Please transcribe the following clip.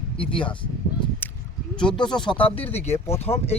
ইতিহাস 1400 শতাব্দীর দিকে প্রথম এই।